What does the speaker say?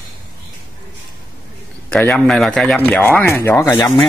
Cà dăm này là cà dăm vỏ nha, vỏ cà dăm nha.